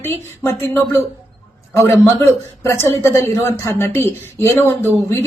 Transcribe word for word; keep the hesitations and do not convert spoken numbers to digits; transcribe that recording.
ಮತ್ತಿನ್ನೊಬ್ಳು ಅವರ ಮಗಳು ಪ್ರಚಲಿತದಲ್ಲಿರುವಂತಹ ನಟಿ ಏನೋ ಒಂದು ವಿಡಿಯೋ.